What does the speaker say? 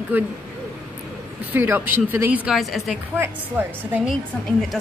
Good food option for these guys as they're quite slow, so they need something that